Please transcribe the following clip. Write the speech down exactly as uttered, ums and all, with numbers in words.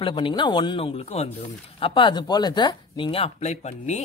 Apply பண்ணீங்கன்னா one உங்களுக்கு வந்துடும். அப்போ அது போல் இதை நீங்கள் அப்ளை பண்ணி.